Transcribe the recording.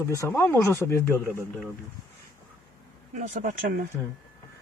Sobie sam, a może sobie w biodro będę robił. No zobaczymy.